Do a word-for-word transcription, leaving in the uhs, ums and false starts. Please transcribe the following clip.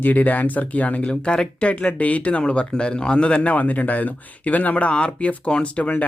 G ഡിയുടെ answer key ആണെങ്കിലും കറക്റ്റായിട്ടുള്ള ഡേറ്റ് നമ്മൾ പറഞ്ഞിട്ടുണ്ടായിരുന്നു. അന്ന് തന്നെ വന്നിട്ടുണ്ടായിരുന്നു. ഇവൻ നമ്മുടെ R P F കോൺസ്റ്റബിളിന്റെ.